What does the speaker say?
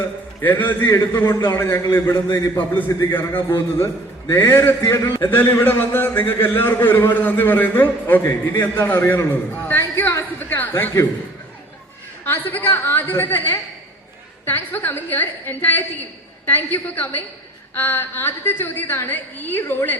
Energy എടുത്തുകൊണ്ടാണ് ഞങ്ങൾ ഇവിടുന്ന് ഇനി പബ്ലിസിറ്റിക്ക് ഇറങ്ങാൻ പോകുന്നത്. നേരെ തിയേറ്ററിൽ. എന്തായാലും ഇവിടെ വന്ന് നിങ്ങൾക്ക് എല്ലാവർക്കും ഒരുപാട് നന്ദി പറയുന്നു. ഓക്കെ, ഇനി എന്താണ് അറിയാനുള്ളത്? Thank you ആസിഫിക്ക. Thank you. ആസിഫിക്ക, ആദ്യമേ തന്നെ thanks for coming here. Entire team, thank you for coming. ആദ്യത്തെ ചോദ്യം ഇതാണ്, ഈ റോൾ.